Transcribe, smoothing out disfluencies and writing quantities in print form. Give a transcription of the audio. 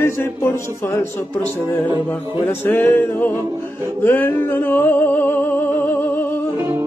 Por su falso proceder bajo el acero del honor.